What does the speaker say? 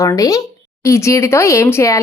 ఈ జీడితో ఏం చేయాలి?